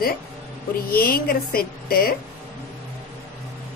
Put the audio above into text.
ஒரு ஏங்கிற செட்டு.